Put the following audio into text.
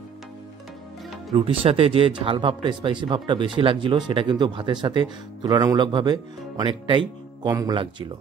রুটির সাথে যে ঝাল ভাবটা, স্পাইসি ভাবটা বেশি লাগছিল, সেটা কিন্তু ভাতের সাথে তুলনামূলকভাবে অনেকটাই কম লাগছিল।